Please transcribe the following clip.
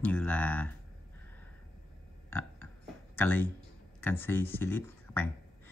Như là kali, canxi, silic các bạn.